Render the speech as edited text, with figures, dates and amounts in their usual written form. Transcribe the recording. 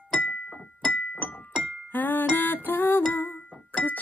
あなたの口。